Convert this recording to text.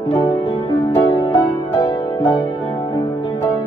(no speech)